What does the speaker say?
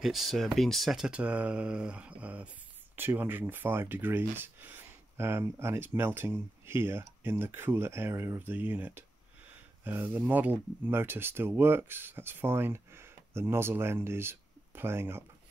It's been set at 205 degrees, and it's melting here in the cooler area of the unit. The model motor still works, that's fine. The nozzle end is playing up.